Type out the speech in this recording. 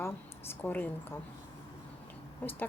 Скоринка. Ось так.